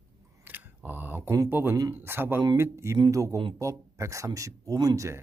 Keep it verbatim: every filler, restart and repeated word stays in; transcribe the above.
어, 공법은 사방 및 임도공법 백삼십오 문제.